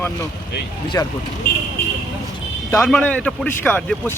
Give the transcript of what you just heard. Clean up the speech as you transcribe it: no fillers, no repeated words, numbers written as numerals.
মান্য বিচারপতি। তার মানে এটা পরিষ্কার যে।